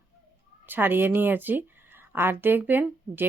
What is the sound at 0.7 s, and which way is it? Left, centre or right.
Speech, right.